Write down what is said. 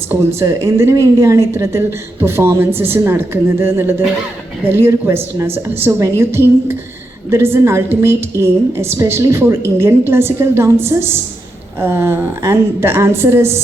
Schools എന്തിനു വേണ്ടിയാണ് ഇത്തരത്തിൽ പെർഫോമൻസസ് നടക്കുന്നത് എന്നുള്ളത് വലിയൊരു ക്വസ്റ്റ്യനാണ്. So when you think there is an ultimate aim, especially for Indian classical dancers, and the answer is